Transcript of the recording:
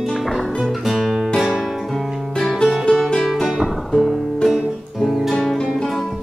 (no speech)